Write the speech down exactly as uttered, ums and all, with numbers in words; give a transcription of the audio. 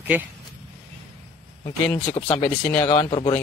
Oke. Mungkin cukup sampai di sini ya kawan perburuan.